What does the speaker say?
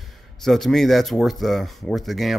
So to me, that's worth the gamble.